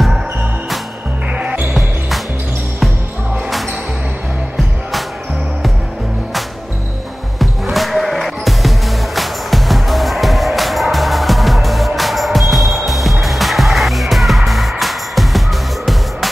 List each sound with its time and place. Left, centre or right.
1.4 s basketball bounce: right
1.7 s basketball bounce: centre
7.3 s music: centre